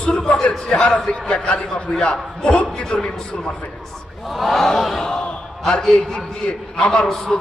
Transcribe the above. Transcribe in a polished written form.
রসুল পাকের চেহারা দেখিয়া কালিমা পড়িয়া বহুত বিধর্মী মুসলমান হয়ে গেছে। আর এই দিক দিয়ে আমার রসুল।